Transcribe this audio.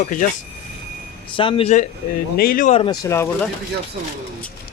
Bakacağız. Sen bize neyli var mesela burada? Birlik yapsana.